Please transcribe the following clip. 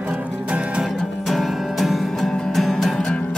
(no speech)